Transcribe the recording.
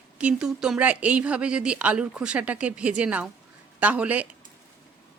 কিন্তু তোমরা এইভাবে যদি আলুর খোসাটাকে ভেজে নাও তাহলে।